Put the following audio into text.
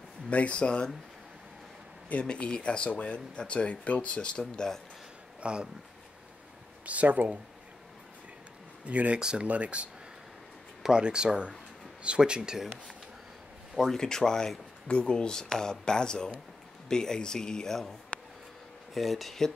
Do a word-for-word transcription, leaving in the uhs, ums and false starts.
Meson, M E S O N, that's a build system that um, several Unix and Linux projects are switching to. Or you could try Google's uh, Bazel, B A Z E L. It hit